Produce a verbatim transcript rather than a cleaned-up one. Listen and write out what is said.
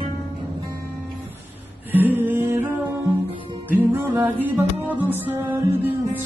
हेर तिम्रो लागि बादल सारिदिन्छु।